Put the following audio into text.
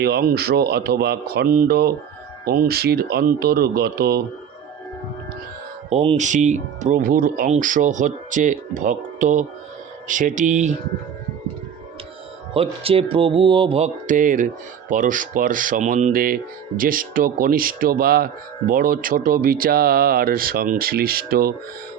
অংশ অথবা খণ্ড অংশীর অন্তর্গত। অংশী প্রভুর অংশ হচ্ছে ভক্ত, সেটি হচ্ছে প্রভু ও ভক্তের পরস্পর সম্বন্ধে জ্যেষ্ঠ কনিষ্ঠ বা বড় ছোট বিচার সংশ্লিষ্ট।